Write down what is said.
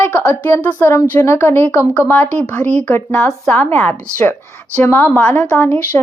એક અત્યંત શરમજનક અને કમકમાટી ભરી ઘટના સામે આવી છે, જેમાં માનવતાને.